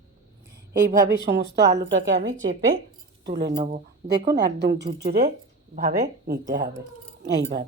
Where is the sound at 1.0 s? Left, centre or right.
Right.